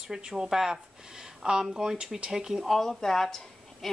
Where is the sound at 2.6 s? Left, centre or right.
Centre.